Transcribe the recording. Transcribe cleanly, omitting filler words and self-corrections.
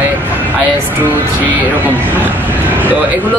IS 2, 3 এরকম। তো এগুলো।